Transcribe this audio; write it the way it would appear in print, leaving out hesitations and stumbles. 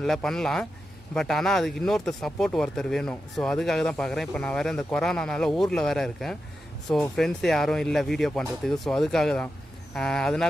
இல்லை, பண்ணலாம். பட் ஆனால் அதுக்கு இன்னொருத்தர் சப்போர்ட் ஒருத்தர் வேணும். ஸோ அதுக்காக தான் பார்க்குறேன். இப்போ நான் வேறு இந்த கொரோனானால ஊரில் வேறு இருக்கேன். ஸோ ஃப்ரெண்ட்ஸ் யாரும் இல்லை வீடியோ பண்ணுறதுக்கு. ஸோ அதுக்காக தான். அதனால்.